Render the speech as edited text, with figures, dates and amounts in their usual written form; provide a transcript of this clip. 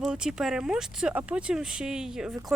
Ті переможцю, а потім ще й виконувати.